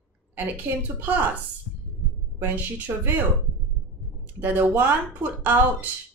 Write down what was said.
And it came to pass, when she travailed, that the one put out.